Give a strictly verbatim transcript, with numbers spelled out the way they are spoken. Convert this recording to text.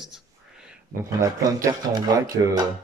Donc on a plein de cartes en vrac. Euh,